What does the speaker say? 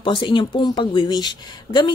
Po sa inyong pong pagwi-wish. Gamitin